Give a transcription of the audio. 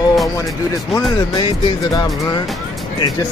Oh, I want to do this. One of the main things that I've learned, and just